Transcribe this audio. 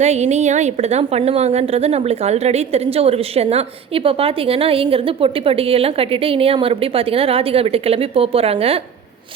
இனியா இப்படி தான் பண்ணுவாங்கன்றது நம்மளுக்கு ஆல்ரெடி தெரிஞ்ச ஒரு விஷயந்தான். இப்போ பார்த்தீங்கன்னா இங்கேருந்து பொட்டி பட்டிகையெல்லாம் கட்டிட்டு இனியா மறுபடியும் பார்த்தீங்கன்னா ராதிகா வீட்டுக்கு கிளம்பி போக போகிறாங்க.